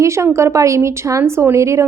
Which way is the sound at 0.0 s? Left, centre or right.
Right.